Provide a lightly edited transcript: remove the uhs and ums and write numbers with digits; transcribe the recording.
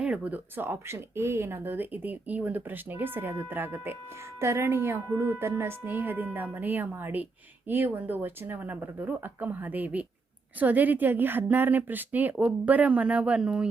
ಹೇಳ್ಬೋದು. So option A ಏನನ್ನೋದು ಇದು ಈ ಒಂದು ಪ್ರಶ್ನೆಗೆ ಸರಿಯಾದ ಉತ್ತರ ಆಗುತ್ತೆ. ತರಣಿಯ ಹುಳು ತನ್ನ ಸ್ನೇಹದಿಂದ ಮನೆಯ ಮಾಡಿ, ಈ ಒಂದು ವಚನವನ್ನು ಬರೆದವರು ಅಕ್ಕ ಮಹಾದೇವಿ. ಸೊ ಅದೇ ರೀತಿಯಾಗಿ 16ನೇ ಪ್ರಶ್ನೆ, ಒಬ್ಬರ ಮನವ.